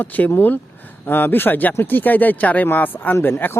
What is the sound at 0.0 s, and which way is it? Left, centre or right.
Speech, left.